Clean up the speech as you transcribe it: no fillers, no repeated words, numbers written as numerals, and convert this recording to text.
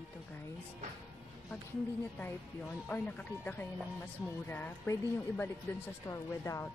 Dito guys, pag hindi nyo type yon or nakakita kayo ng mas mura, pwede yung ibalik dun sa store without